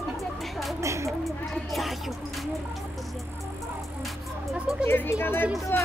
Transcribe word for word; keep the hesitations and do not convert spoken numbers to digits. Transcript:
Куда ё? А сколько мы стоим, интересно?